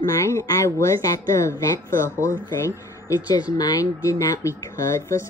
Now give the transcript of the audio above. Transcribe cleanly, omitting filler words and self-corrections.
Mine, I was at the event for the whole thing. It's just mine did not record for